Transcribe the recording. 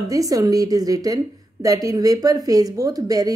This only it is written that in vapor phase both